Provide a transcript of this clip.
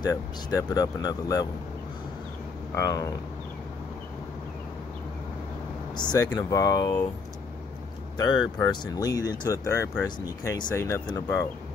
Step it up another level. Second of all, third person, lead into a third person, you can't say nothing about.